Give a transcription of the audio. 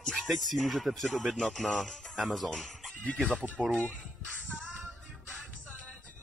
Už teď si ji můžete předobjednat na Amazon. Díky za podporu.